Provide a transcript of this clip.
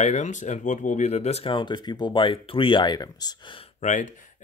Items, and what will be the discount if people buy 3 items, right?